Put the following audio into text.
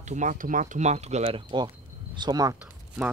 Mato, mato, mato, mato, galera. Ó, só mato, mato.